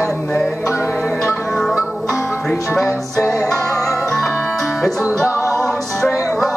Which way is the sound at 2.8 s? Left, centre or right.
Left.